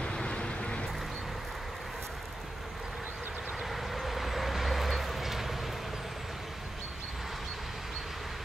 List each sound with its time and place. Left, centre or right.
0.0 s vehicle: left
3.6 s vehicle: centre